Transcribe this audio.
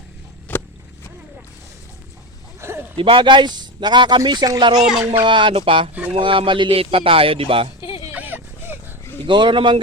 Diba guys, nakakamiss ang laro ng mga ano pa, ng mga maliliit pa tayo, di ba? Siguro naman.